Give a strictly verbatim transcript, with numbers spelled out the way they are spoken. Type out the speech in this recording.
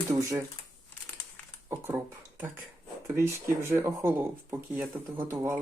Дуже окроп. Так, трішки вже охолов, поки я тут готувала.